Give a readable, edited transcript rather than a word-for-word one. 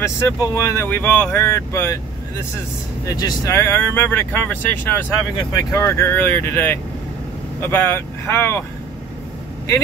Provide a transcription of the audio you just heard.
A simple one that we've all heard, but this is, I remembered a conversation I was having with my coworker earlier today about how